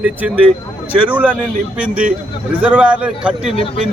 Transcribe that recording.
ఇచ్చింది, చెరువులని నింపింది, రిజర్వాయర్లను కట్టి నింపింది.